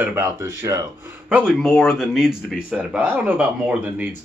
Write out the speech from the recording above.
About this show. Probably more than needs to be said about. I don't know about more than needs.